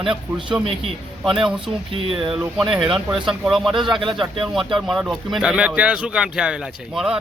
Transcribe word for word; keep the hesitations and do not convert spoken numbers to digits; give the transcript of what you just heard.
અને ખુરશીઓ મેકી અને હું શું ફી લોકોને હેરાન પરેશાન કરવા માટે જ રાખેલા છે. અત્યારે હું અત્યારે મારા ડોક્યુમેન્ટ તમે અત્યારે શું કામથી આવેલા છે? મારા.